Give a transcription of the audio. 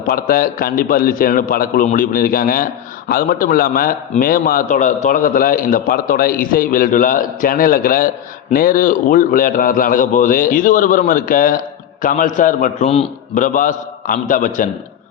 படத்தை கண்டிப்பாக ரிலீஸ் செய்யணும்னு படக்குழு முடிவு பண்ணியிருக்காங்க. அது மட்டும் இல்லாமல் மே மாதத்தோட தொடக்கத்தில் இந்த படத்தோட இசை வெளியீட்டு விழா சென்னையில் இருக்கிற நேரு உள் விளையாட்டு அரங்கத்தில் நடக்க போகுது. இது ஒரு புறம் இருக்க, கமல் சார் மற்றும் பிரபாஸ், அமிதாப் பச்சன்.